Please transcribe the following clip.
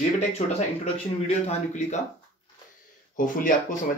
ये बेटा एक छोटा सा इंट्रोडक्शन वीडियो था न्यूक्ली का, होपफुली आपको समझ।